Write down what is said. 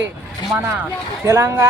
మన తెలంగాణ.